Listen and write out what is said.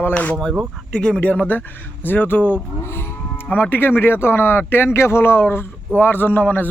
ভালো অ্যালবাম আইব টিকে মিডিয়ার মধ্যে। যেহেতু আমার টিকে মিডিয়া তো 10K follower হওয়ার জন্য মানে।